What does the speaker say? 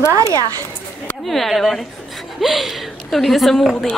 Där ja! Nu är det ordning. Då blir det så modig.